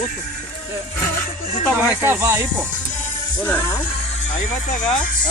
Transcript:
Você tá vai cavar aí, pô? Ou não? Aí vai pegar.